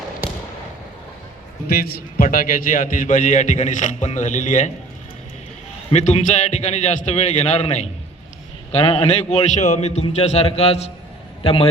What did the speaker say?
नुकतीच फटाक्याची आतिषबाजी या ठिकाणी संपन्न झालेली आहे. मी तुमचा या ठिकाणी जास्त वेळ घेणार नाही, कारण अनेक वर्ष मी तुमच्यासारखाच त्या.